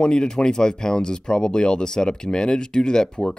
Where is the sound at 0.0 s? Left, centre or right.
Left.